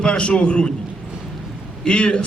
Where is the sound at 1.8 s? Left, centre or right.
Left.